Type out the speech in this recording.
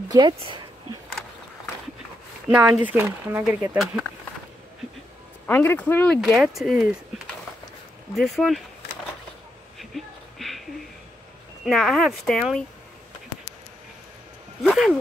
Get. No, I'm just kidding. I'm not gonna get them. I'm gonna clearly get is this one. Now I have Stanley. Look how